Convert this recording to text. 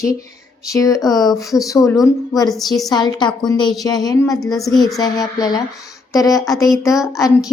सोलून वरची साल टाकून द्यायची आहे आणि मधलंच घ्यायचं आहे आपल्याला. तर आता इथं आणखी.